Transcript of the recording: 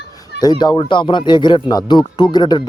এই ডাউলটা আপনার A grade না, 2 গ্রেডের।